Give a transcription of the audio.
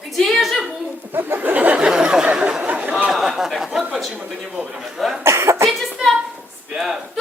Где я живу? А, так вот почему ты не вовремя, да? Дети спят? Спят.